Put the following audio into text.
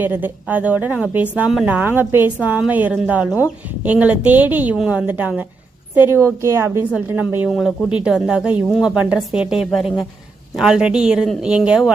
போயிடுது. அதோட நாங்கள் பேசாமல் இருந்தாலும் எங்களை தேடி இவங்க வந்துட்டாங்க. சரி ஓகே அப்படின்னு சொல்லிட்டு நம்ம இவங்களை கூட்டிகிட்டு வந்தாக்க இவங்க பண்ணுற சேட்டையை பாருங்கள். ஆல்ரெடி எங்கள்.